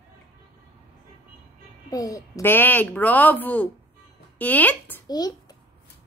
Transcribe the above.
Bag. Bag، برافو. 8. 8.